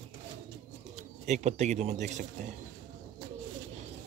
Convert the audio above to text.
एक पत्ते की दुम देख सकते हैं।